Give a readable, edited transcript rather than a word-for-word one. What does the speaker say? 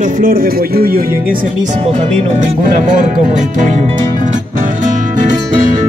Flor de bollullo y en ese mismo camino ningún amor como el tuyo.